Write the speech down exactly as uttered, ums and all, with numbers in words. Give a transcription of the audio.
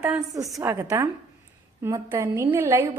ಸುಸ್ವಾಗತ. ಮತ್ತು ನಿನ್ನೆ ಲೈವ್.